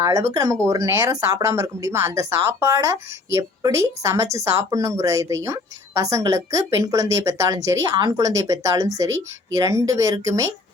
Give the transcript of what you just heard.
அளவுக்கு நமக்கு ஒரு நேரம் சாப்பிடாம இருக்க முடியுமா? அந்த சாப்பாடை எப்படி சமைச்சு சாப்பிடணுங்கிற இதையும் பசங்களுக்கு, பெண் குழந்தையை பெற்றாலும் சரி ஆண் குழந்தையை பெற்றாலும் சரி, இரண்டு பேருக்குமே.